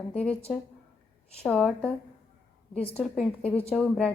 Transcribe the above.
دے وچ، shirt digital print دے وچ۔ اوہ۔